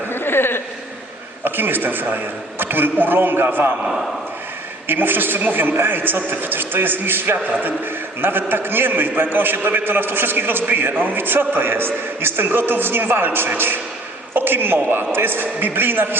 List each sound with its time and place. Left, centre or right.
0.1 s a sound: left
1.5 s a man's voice: right
4.9 s a man's voice: right